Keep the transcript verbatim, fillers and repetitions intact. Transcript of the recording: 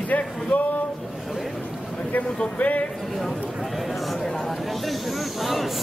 Codó, tanquem-ho tot bé.